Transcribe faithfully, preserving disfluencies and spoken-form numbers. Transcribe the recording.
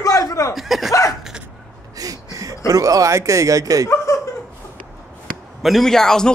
Blijven dan! Oh, hij keek, hij keek. Maar nu moet je haar alsnog.